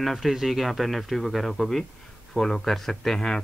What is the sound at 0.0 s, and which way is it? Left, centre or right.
A man's voice, centre.